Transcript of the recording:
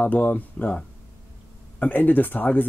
Aber ja, am Ende des Tages.